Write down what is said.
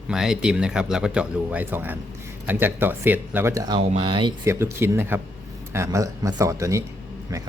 ไม้ไอติมนะครับ เราก็เจาะรูไว้ 2 อัน หลังจากเจาะเสร็จเราก็จะเอาไม้เสียบลูกชิ้นนะครับ มาสอดตัวนี้นะครับ